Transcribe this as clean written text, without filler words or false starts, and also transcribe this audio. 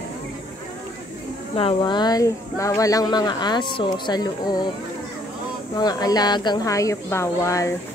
Bawal. Bawal ang mga aso sa loob. Mga alagang hayop bawal.